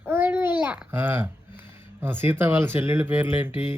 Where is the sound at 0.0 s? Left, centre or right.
Centre.